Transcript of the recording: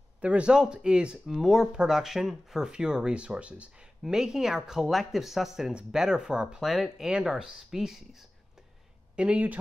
The result is more production for fewer resources, making our collective sustenance better for our planet and our species. In a